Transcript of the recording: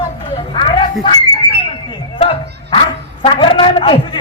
अरे साखर नाही म्हणते. हा? साखर नाही म्हणते.